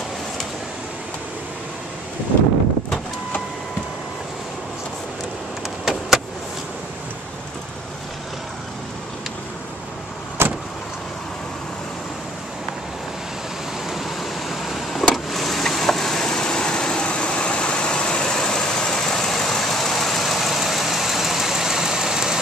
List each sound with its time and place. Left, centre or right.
5.9 s vehicle: centre
10.4 s vehicle: right
13.8 s vehicle: centre